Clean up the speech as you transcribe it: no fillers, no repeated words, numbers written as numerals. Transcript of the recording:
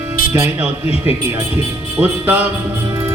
জানি না অদৃষ্টে কি আছে। উত্তম।